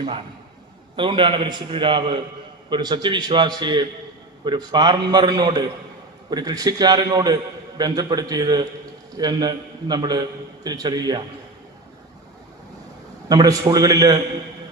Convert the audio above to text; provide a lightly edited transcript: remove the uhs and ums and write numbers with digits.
അതുകൊണ്ടാണ് പരിശുദ്ധ പിതാവ് ഒരു സത്യവിശ്വാസിയെ ഒരു ഫാർമറിനോട്, ഒരു കൃഷിക്കാരനോട് ബന്ധപ്പെടുത്തിയത് എന്ന് നമ്മൾ തിരിച്ചറിയുകയാണ്. നമ്മുടെ സ്കൂളുകളിൽ.